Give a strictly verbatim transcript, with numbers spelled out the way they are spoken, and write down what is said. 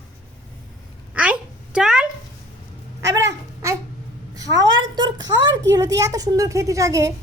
আয় চল, আয় বেড়া আয়। খাওয়ার তোর খাওয়ার কি হলো? তুই এত সুন্দর খেতিস আগে।